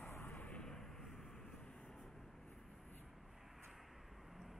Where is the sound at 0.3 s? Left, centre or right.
Left.